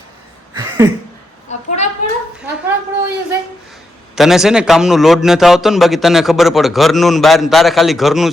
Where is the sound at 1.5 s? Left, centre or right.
Left.